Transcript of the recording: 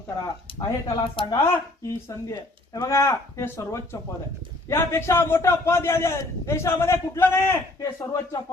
करा आहे. त्याला सांगा की ही संधी आहे. हे बघा, हे सर्वोच्च पद आहे. यापेक्षा मोठं पद या देशामध्ये कुठलं नाही. हे सर्वोच्च पद.